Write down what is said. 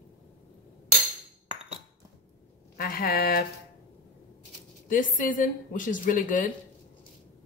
I have this season, which is really good.